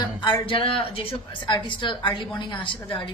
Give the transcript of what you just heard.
আর যারা যেসব আর্টিস্টরা early morning আসে, তাদের আর্লি।